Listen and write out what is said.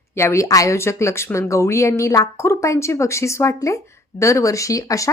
यावेळी आयोजक लक्ष्मण गवळी यांनी लाखो रुपयांचे बक्षीस वाटले. दरवर्षी अशा.